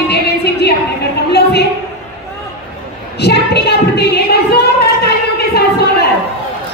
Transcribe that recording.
देवेंद्र सिंह जी अपने कर कमलों से शक्ति का प्रतीक, एक बार जोरदार तालियों के साथ स्वागत।